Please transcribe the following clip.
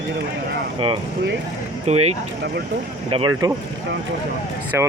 28 28 22 22 747. 7.